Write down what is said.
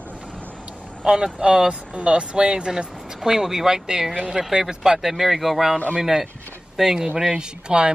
On the swings, and the queen would be right there. That was her favorite spot, that merry-go-round. I mean, that thing over there she climbed.